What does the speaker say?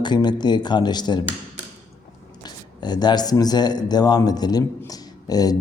Kıymetli kardeşlerim, dersimize devam edelim.